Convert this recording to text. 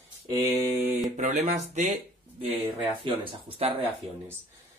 Problemas de reacciones, ajustar reacciones.